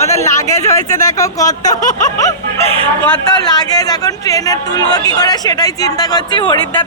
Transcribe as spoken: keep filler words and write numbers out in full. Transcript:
আমাদের লাগেজ হয়েছে দেখো কত কত লাগেজ, এখন ট্রেনে তুলবো কি করে সেটাই চিন্তা করছি। হরিদ্বার।